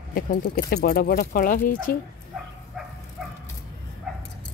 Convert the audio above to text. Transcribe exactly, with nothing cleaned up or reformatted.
ଦେଖନ୍ତୁ କେତେ ବଡ଼ ବଡ଼ ଫଳ ହେଇଛି।